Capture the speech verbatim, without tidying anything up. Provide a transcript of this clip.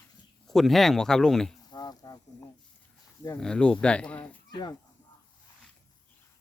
ขุนแห้งบ่ครับลุงนี่ ครับครับคุณแม่เรื่อง เอ่อรูปได้ เชื่อง